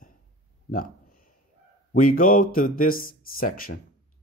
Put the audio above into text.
Now, we go to this section.